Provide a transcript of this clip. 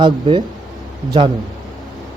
থাকবে জানুন।